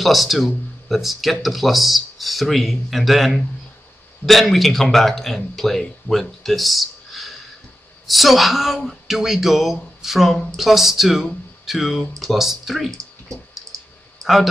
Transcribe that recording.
+2, let's get the +3, and then we can come back and play with this. So how do we go from +2 to +3? How